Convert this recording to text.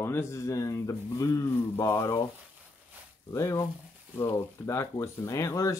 And this is in the blue bottle. Label, little tobacco with some antlers.